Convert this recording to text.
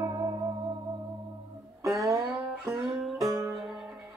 (no speech)